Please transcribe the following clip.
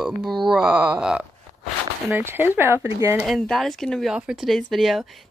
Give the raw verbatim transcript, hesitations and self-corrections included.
Bruh. And I changed my outfit again, and that is gonna be all for today's video.